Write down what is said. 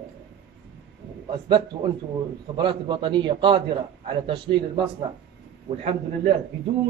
وأثبتوا أنتم الخبرات الوطنية قادرة على تشغيل المصنع والحمد لله بدون.